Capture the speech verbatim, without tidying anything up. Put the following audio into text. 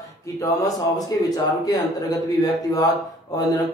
कि Thomas Hobbes के विचारों के अंतर्गत भी व्यक्तिवाद और।